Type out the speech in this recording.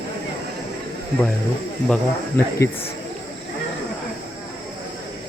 बाहेर बघा नक्कीच.